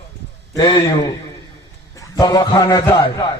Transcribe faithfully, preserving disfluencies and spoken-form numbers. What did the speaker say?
તે દવાખાને જાય.